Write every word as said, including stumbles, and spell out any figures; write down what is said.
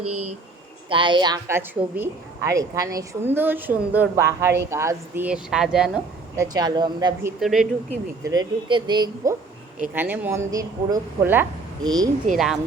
গায়ে আঁকা ছবি, আর এখানে সুন্দর সুন্দর বাহারি গাছ দিয়ে সাজানো। তা চলো আমরা ভিতরে ঢুকি, ভিতরে ঢুকে দেখব। এখানে মন্দির পুরো খোলা। এই যে রাম।